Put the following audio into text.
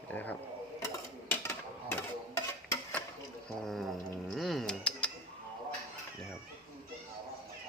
นะครับ นะครับ